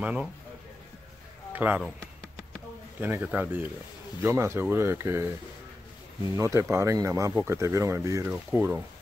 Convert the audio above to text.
Mano, claro, tiene que estar el vidrio. Yo me aseguro de que no te paren nada más porque te vieron el vidrio oscuro.